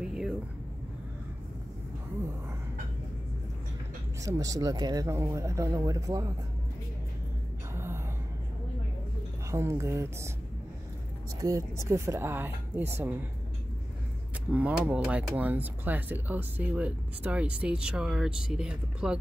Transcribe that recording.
You. Ooh. So much to look at. I don't know where to vlog. Oh. Home goods. It's good. It's good for the eye. There's some marble-like ones, plastic. Oh, see what start stay charged. See, they have the plug.